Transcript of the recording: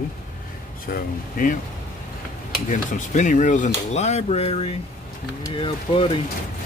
So, yeah. I'm getting some spinning reels in the library. Yeah, buddy.